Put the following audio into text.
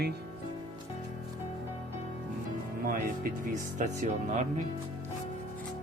Має підвіс стаціонарний.